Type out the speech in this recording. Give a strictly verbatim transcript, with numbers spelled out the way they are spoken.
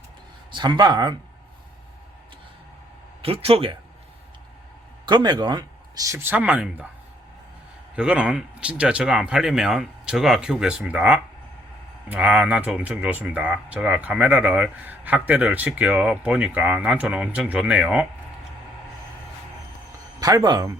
삼 번 두 촉에 금액은 십삼만입니다. 이거는 진짜 제가 안 팔리면 제가 키우겠습니다. 아, 난초 엄청 좋습니다. 제가 카메라를 확대를 시켜 보니까 난초는 엄청 좋네요. 팔 번.